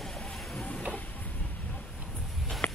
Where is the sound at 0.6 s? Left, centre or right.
Left.